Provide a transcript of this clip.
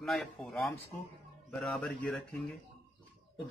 अपना ये four arms को बराबर ये रखेंगे।